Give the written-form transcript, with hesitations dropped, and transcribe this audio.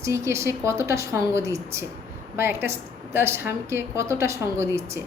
স্ত্রীকে সে কতটা সঙ্গ দিচ্ছে বা একটা তার স্বামীকে কতটা সঙ্গ দিচ্ছে।